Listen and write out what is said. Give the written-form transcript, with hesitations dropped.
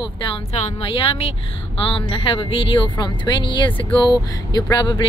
Of downtown Miami. I have a video from 20 years ago. You probably